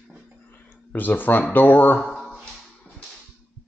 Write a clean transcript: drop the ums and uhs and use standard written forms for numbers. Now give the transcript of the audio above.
Here's the front door.